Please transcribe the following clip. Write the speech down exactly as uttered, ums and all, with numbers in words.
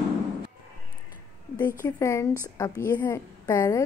देखिए फ्रेंड्स, अब ये है पैरट।